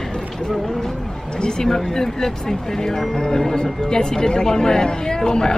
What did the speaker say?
Did you see my lip sync video? Yes, he did the one where I